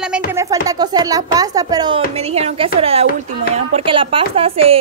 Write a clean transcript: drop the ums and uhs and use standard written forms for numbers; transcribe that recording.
Solamente me falta cocer la pasta, pero me dijeron que eso era la último ya, porque la pasta se